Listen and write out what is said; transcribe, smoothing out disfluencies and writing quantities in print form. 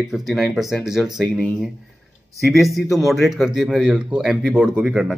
59% result सही नहीं है। सीबीएसई तो मॉडरेट करती है अपने रिजल्ट को, एमपी बोर्ड को भी करना।